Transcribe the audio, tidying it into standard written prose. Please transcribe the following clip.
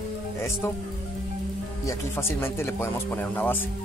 Esto. Y aquí fácilmente le podemos poner una base.